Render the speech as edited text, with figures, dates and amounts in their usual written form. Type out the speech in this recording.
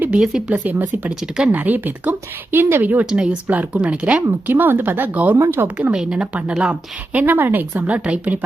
BSc plus MSc படிச்சுட்டு இருக்க நிறைய பேருக்கும் இந்த வீடியோ சின்ன யூஸ்ஃபுல்லாக இருக்கும்னு நினைக்கிறேன். முக்கியமாக வந்து பார்த்தா கவர்மெண்ட் ஜாபுக்கு நம்ம என்னென்ன பண்ணலாம், என்ன மாதிரியான எக்ஸாம்லாம் ட்ரை பண்ணி.